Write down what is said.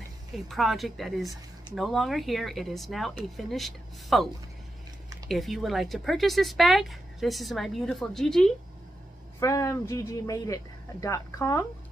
A project that is no longer here. It is now a finished faux. If you would like to purchase this bag, this is my beautiful Gigi from gigimadeit.com.